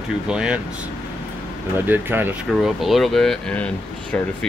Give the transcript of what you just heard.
Two plants. And I did kind of screw up a little bit and started feeding.